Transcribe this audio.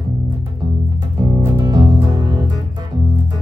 (no speech)